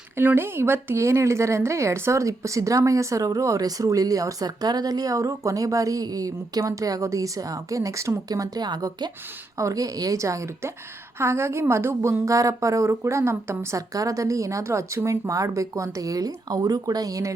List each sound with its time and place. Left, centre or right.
0.2 s speech: right
8.3 s speech: right
9.6 s a woman's voice: right
13.7 s speech: right